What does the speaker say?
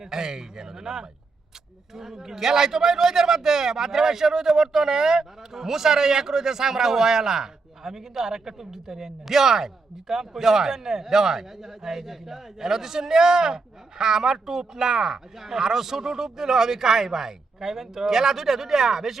এই যেন দিলাম ভাই। কেলাই তো ভাই রোদের মধ্যে বাদ্রে বাইশে রোদে বর্তনে মুসারে এক রোদে চামড়া হুয়ালা। আমি কিন্তু আরেকটা টুপ দিতে পারি না। দেওয়াই। দিতাম। দেওয়াই দেওয়াই। হ্যাঁ, এই যে দিলাম। এলো দিছুন না, আমার টুপ না, আরো ছোট টুপ দিল আমি খাই ভাই। খাইবেন তো? কেলা দুইটা দুইটা বেশি।